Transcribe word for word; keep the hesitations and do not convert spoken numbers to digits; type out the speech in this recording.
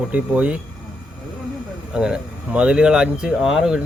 പൊട്ടിപ്പോയി. അങ്ങനെ മതിലുകൾ അഞ്ച് ആറ്.